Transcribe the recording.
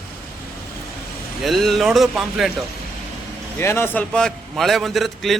ಎಲ್ಲಿ ನೋಡಿದ್ರು ಪಾಂಪ್ಲೆಂಟು. ಏನೋ ಸ್ವಲ್ಪ ಮಳೆ ಬಂದಿರೋದು ಕ್ಲೀನ್.